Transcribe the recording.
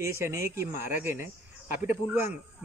ඒ ක්ෂණයකින්ම අරගෙන අපිට පුළුවන්.